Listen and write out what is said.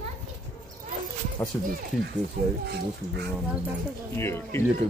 I should just keep this, right? Because this was around the night. Yeah, keep Yeah, 'cause